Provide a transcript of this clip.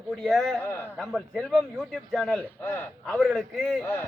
கூடிய நம்ம செல்வம் YouTube channel அவர்களுக்கு.